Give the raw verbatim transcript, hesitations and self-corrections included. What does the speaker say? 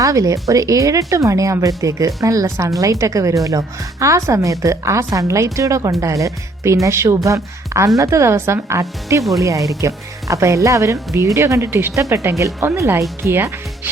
രാവിലെ ഒരു ഏഴെട്ട് മണിയാകുമ്പോഴത്തേക്ക് നല്ല സൺലൈറ്റൊക്കെ വരുമല്ലോ. ആ സമയത്ത് ആ സൺലൈറ്റൂടെ കൊണ്ടാൽ പിന്നെ ശുഭം, അന്നത്തെ ദിവസം അടിപൊളിയായിരിക്കും. അപ്പോൾ എല്ലാവരും വീഡിയോ കണ്ടിട്ട് ഇഷ്ടപ്പെട്ടെങ്കിൽ ഒന്ന് ലൈക്ക് ചെയ്യുക.